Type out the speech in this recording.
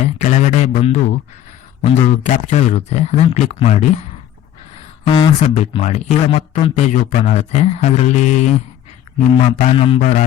ಕೆಳಗಡೆ ಬಂದು ಒಂದು ಕ್ಯಾಪ್ಚಾ ಇರುತ್ತೆ, ಅದನ್ನು ಕ್ಲಿಕ್ ಮಾಡಿ ಸಬ್ಮಿಟ್ ಮಾಡಿ. ಈಗ ಮತ್ತೊಂದು ಪೇಜ್ ಓಪನ್ ಆಗುತ್ತೆ. ಅದರಲ್ಲಿ ನಿಮ್ಮ ಪ್ಯಾನ್ ನಂಬರ್.